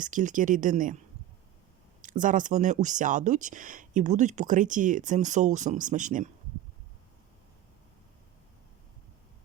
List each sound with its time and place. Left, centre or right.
0.0 s speech: right
2.0 s speech: right